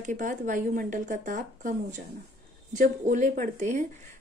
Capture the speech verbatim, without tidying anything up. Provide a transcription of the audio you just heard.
के बाद वायुमंडल का ताप कम हो जाना। जब ओले पड़ते हैं।